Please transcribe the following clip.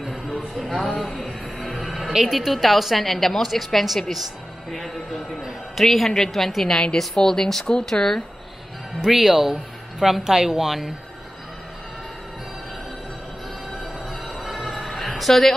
82,000, and the most expensive is 329. 329. This folding scooter, Brio, from Taiwan. So they